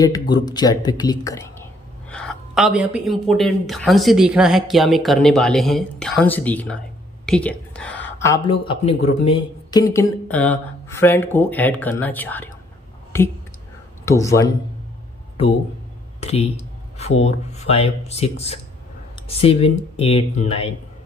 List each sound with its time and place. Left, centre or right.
0.0 s speech: centre
16.2 s speech: left
17.6 s speech: left